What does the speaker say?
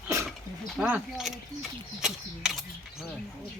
Ha.